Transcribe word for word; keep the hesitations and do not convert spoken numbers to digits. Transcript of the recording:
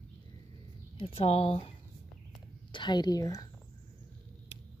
It's all tidier.